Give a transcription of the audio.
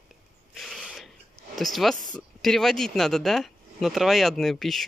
То есть вас переводить надо, да, на травоядную пищу?